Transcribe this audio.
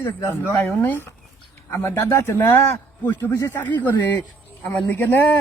তাইও নেই। আমার দাদা আছে না, পোস্ট অফিসে চাকরি করে, আমার নিকে না।